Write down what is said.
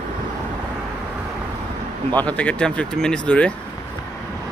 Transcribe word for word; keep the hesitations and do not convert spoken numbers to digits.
বাসা থেকে ten fifteen minutes দূরে।